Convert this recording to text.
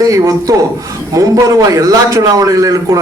ಇವತ್ತು ಮುಂಬರುವ ಎಲ್ಲ ಚುನಾವಣೆಗಳಲ್ಲಿ ಕೂಡ.